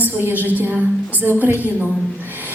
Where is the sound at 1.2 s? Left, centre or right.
Right.